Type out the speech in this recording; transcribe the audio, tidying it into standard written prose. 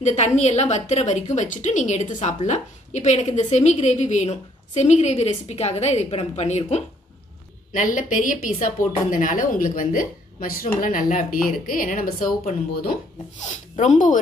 இந்த தண்ணியெல்லாம் வத்துற வரைக்கும் வச்சுட்டு நீங்கள் எடுத்து சாப்பிட்லாம். இப்போ எனக்கு இந்த செமி கிரேவி வேணும். செமி கிரேவி ரெசிபிக்காக தான் இதை இப்போ நம்ம பண்ணியிருக்கோம். நல்ல பெரிய பீஸாக போட்டிருந்தனால உங்களுக்கு வந்து மஷ்ரூம்லாம் நல்லா அப்படியே இருக்குது. ஏன்னா நம்ம சர்வ் பண்ணும்போதும் ரொம்ப.